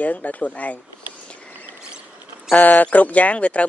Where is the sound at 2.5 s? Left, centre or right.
Left.